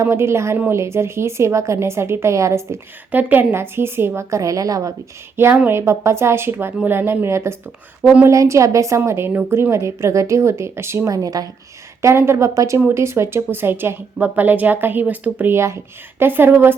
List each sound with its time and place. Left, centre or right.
0.0 s a woman's voice: right
3.1 s a woman's voice: right
5.6 s a woman's voice: right
9.0 s a woman's voice: right
12.0 s a woman's voice: right
15.5 s speech: right